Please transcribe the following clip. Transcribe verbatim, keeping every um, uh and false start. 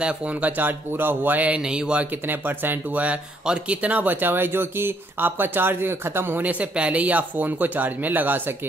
है फ़ोन का चार्ज पूरा हुआ है नहीं हुआ, कितने परसेंट हुआ है और कितना बचा हुआ है, जो कि आपका चार्ज ख़त्म होने से पहले ही आप फ़ोन को चार्ज में लगा सके।